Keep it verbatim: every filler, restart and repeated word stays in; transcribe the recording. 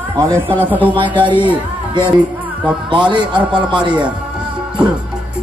Oleh salah satu pemain dari G S kembali Arpal Mania.